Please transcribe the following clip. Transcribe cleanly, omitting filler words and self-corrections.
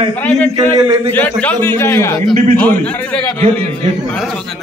Team के लिए लेने का चक्कर में नहीं होगा, इंडिविजुअली। खरीदेगा भी। गेट में।